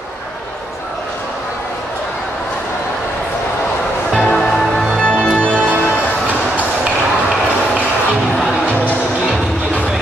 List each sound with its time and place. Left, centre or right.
4.1 s music: centre; by 5.7 s left